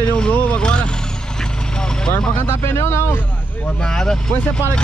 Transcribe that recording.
Pneu novo agora. Agora não pode cantar pneu não. Pode nada. Depois você para aqui.